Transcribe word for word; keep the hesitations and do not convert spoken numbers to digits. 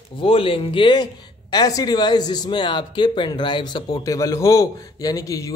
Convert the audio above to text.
वो लेंगे ऐसी डिवाइस जिसमें आपके pen drive supportable हो, यानी कि।